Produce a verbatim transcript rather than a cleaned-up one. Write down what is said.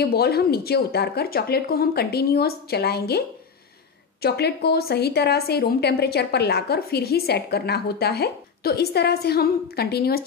ये बॉल हम नीचे उतारकर चॉकलेट को हम कंटिन्यूअस चलाएंगे। चॉकलेट को सही तरह से रूम टेम्परेचर पर लाकर फिर ही सेट करना होता है। तो इस तरह से हम कंटिन्यूअस।